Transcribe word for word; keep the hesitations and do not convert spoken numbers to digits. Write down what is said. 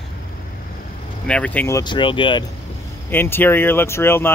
And everything looks real good. Interior looks real nice.